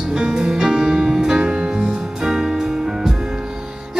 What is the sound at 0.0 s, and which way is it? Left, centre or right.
Music, centre.